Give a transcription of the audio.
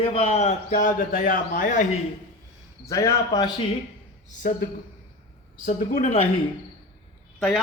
सेवा त्याग दया माया ही, जयापाशी सद्गुण नाही तया.